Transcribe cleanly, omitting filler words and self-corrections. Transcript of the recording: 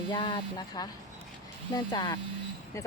ญาตนะคะ เนื่องจากใน